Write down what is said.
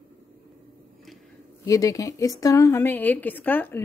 ये देखें, इस तरह हमें एक इसका